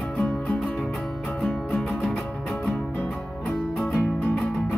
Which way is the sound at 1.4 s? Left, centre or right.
Centre.